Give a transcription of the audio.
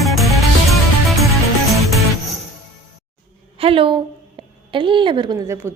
Hello, എല്ലാവർക്കും ഇന്നത്തെ.